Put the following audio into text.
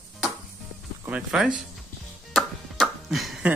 Como é que faz?